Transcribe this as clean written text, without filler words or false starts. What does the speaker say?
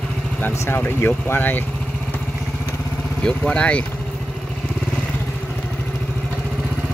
Làm sao để vượt qua đây? Vượt qua đây.